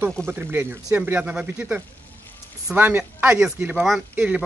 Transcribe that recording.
К употреблению. Всем приятного аппетита. С вами Одесский Липован и Липован.